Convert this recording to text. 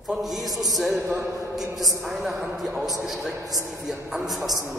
Von Jesus selber gibt es eine Hand, die ausgestreckt ist, die wir anfassen.